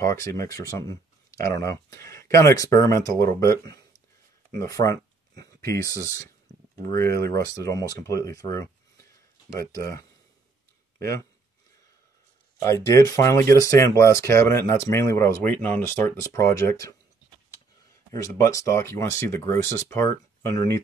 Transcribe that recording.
Epoxy mix or something. I don't know. Kind of experiment a little bit. And the front piece is really rusted almost completely through. But yeah. I did finally get a sandblast cabinet, and that's mainly what I was waiting on to start this project. Here's the buttstock. You want to see the grossest part underneath.